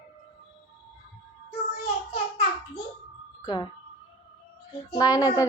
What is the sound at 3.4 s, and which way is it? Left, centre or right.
Speech, centre.